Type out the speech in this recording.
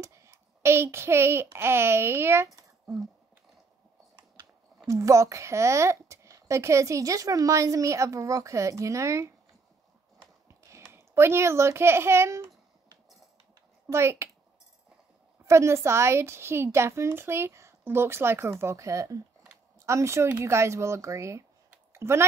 aka Rocket, because he just reminds me of a rocket, you know? When you look at him, like, from the side, he definitely looks like a rocket. I'm sure you guys will agree. When I